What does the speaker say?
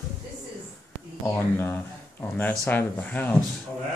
On that side of the house.